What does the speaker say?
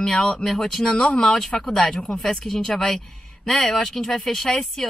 Minha rotina normal de faculdade. Eu confesso que a gente já vai, né? Eu acho que a gente vai fechar esse